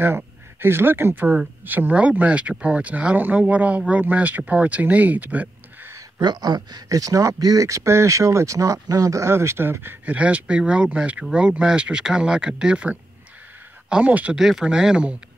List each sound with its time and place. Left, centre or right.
0.0 s speech: right
6.1 s speech: right
10.0 s speech: centre
14.3 s speech: centre